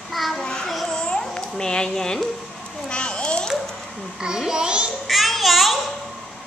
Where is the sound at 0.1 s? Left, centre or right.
Centre.